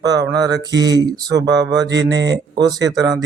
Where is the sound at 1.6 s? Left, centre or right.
Right.